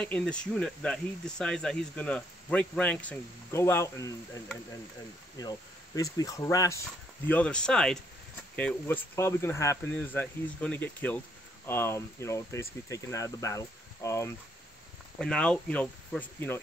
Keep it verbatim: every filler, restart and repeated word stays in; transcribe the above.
In this unit that he decides that he's gonna break ranks and go out and, and, and, and, and you know, basically harass the other side, okay, what's probably gonna happen is that he's gonna get killed, um, you know, basically taken out of the battle. Um, and now, you know, first, you know,